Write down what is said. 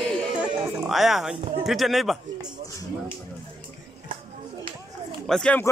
Haya, greet your neighbor. Wasikia mkono.